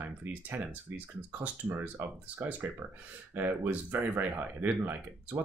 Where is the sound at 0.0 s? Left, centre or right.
Right.